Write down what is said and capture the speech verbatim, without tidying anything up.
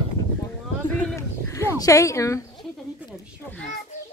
Şey, Şeyde ne demek bir şey olmaz.